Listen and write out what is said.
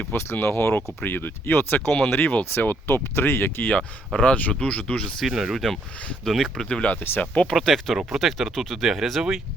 Після Нового року приїдуть. І оце Common Rival, це от топ-3, які я раджу дуже-дуже сильно людям до них придивлятися. По протектору. Протектор тут іде грязьовий.